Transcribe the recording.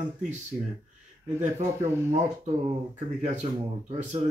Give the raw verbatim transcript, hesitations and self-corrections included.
Tantissime, ed è proprio un motto che mi piace molto, essere.